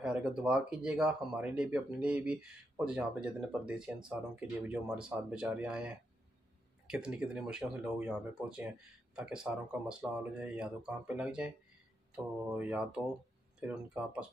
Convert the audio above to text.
खैर का दुआ कीजिएगा हमारे लिए भी, अपने लिए भी, और यहाँ पे जितने परदेसी अंसारों के लिए भी जो हमारे साथ बेचारे आए हैं, कितनी कितनी मुश्किलों से लोग यहाँ पे पहुँचे हैं, ताकि सारों का मसला हल हो जाए, या तो काम पे लग जाए तो या तो फिर उनका।